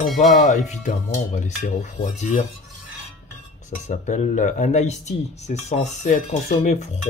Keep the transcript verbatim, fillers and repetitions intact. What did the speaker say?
On va évidemment, on va laisser refroidir. Ça s'appelle un iced tea. C'est censé être consommé froid.